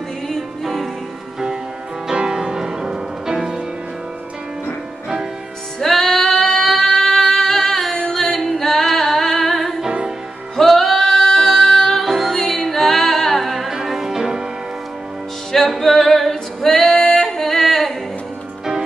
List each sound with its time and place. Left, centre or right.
2.0 s music: centre
5.8 s female singing: centre
8.1 s singing: centre
10.5 s music: centre
15.8 s female singing: centre